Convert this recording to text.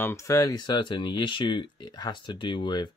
I'm fairly certain the issue has to do with